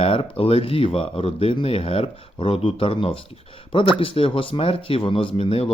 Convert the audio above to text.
Герб Леліва, родинний герб роду Тарновських. Правда, після його смерті воно змінило.